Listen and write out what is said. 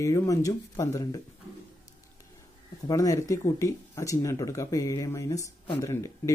7ഉം 5ഉം 12. ഒക്കെ പാടെ നിരത്തി കൂട്ടി ആ ചിഹ്നം ഇട്ട് കൊടുക്കുക. അപ്പോൾ 7 മൈനസ് 12.